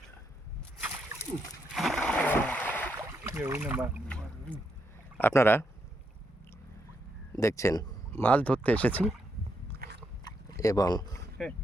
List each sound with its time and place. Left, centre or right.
0.8 s slosh: right
1.7 s splash: centre
2.0 s splash: centre
2.3 s a sound: centre
3.3 s speech: right
3.7 s speech: right
4.1 s boat: centre
5.3 s speech: left
7.3 s speech: left
8.2 s speech: centre
10.6 s speech: left
11.4 s speech: centre